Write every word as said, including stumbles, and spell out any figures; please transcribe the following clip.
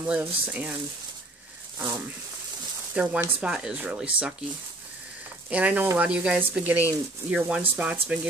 Lives, and um, their one spot is really sucky. And I know a lot of you guys been getting, your one spot's been getting